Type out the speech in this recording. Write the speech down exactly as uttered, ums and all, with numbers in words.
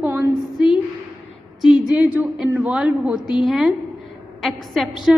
कौन सी चीज़ें जो इन्वॉल्व होती हैं एक्सेप्शन।